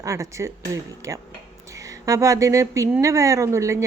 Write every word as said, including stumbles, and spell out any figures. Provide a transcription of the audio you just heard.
അടച്ച് വേവിക്കാം. അപ്പോൾ അതിന് പിന്നെ വേറൊന്നുമില്ല.